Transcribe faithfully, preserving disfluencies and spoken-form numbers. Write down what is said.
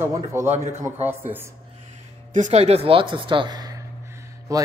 So wonderful, allow me to come across this. This guy does lots of stuff. Like